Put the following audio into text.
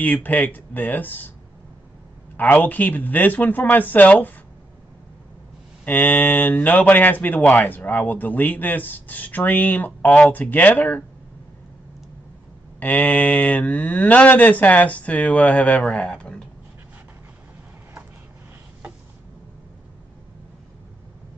You picked this. I will keep this one for myself, and nobody has to be the wiser. I will delete this stream altogether, and none of this has to have ever happened.